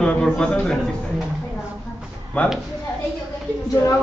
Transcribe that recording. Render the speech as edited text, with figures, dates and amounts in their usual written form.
9 por 4, 36. ¿Vale? Yo lo hago.